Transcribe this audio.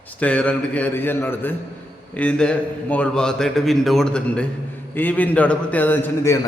Stair അങ്ങോട്ട് കയറി ചെല്ലിനടുത്ത് ഇതിന്റെ മുകൾ ഭാഗത്തായിട്ട് വിൻഡോ കൊടുത്തിട്ടുണ്ട്. ഈ വിൻഡോയുടെ പ്രത്യേകത എന്ന് വെച്ചിട്ടുണ്ടെങ്കിൽ ഇത്.